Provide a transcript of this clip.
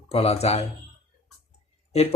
বলা যায়। এরপর।